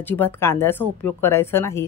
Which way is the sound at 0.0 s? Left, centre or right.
Centre.